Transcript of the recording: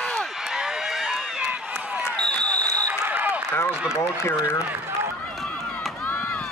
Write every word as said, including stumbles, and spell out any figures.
How's the ball carrier?